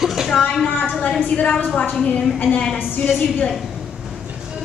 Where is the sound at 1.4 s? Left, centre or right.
Left.